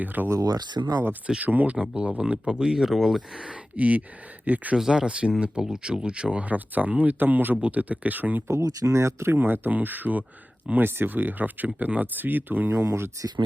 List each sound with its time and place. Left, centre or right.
0.0 s speech: right
0.8 s speech: right
1.4 s speech: right; by 3.5 s centre
3.5 s speech: right
4.8 s speech: centre
6.5 s speech: right
8.4 s speech: right
9.4 s speech: right
12.8 s speech: right